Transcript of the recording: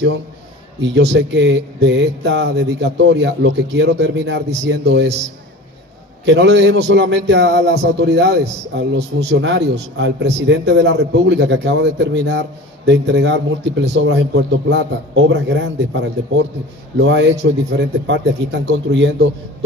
Y yo sé que de esta dedicatoria lo que quiero terminar diciendo es que no le dejemos solamente a las autoridades, a los funcionarios, al presidente de la República que acaba de terminar de entregar múltiples obras en Puerto Plata, obras grandes para el deporte, lo ha hecho en diferentes partes. Aquí están construyendo.